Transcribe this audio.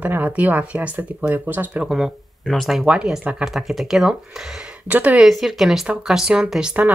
Negativa hacia este tipo de cosas, pero como nos da igual y es la carta que te quedó, yo te voy a decir que en esta ocasión te están